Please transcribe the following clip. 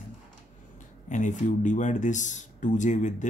And if you divide this 2j with